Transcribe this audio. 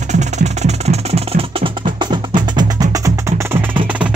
(no speech)